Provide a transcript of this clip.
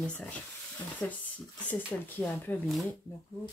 Message. Donc celle-ci, c'est celle qui est un peu abîmée. Donc l'autre.